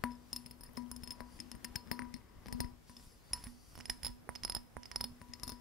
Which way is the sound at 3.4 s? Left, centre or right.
Right.